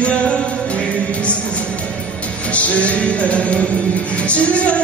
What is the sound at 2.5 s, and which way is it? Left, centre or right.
Music, left.